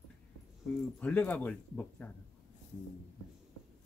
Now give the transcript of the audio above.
그 벌레가 먹지 않아.